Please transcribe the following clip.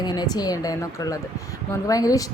എങ്ങനെ ചെയ്യേണ്ടതെന്നൊക്കെ ഉള്ളത്. മോനക്ക് ഭയങ്കര.